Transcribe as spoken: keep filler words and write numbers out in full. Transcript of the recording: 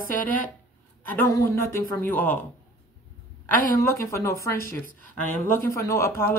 Said that? I don't want nothing from you all. I ain't looking for no friendships. I ain't looking for no apologies.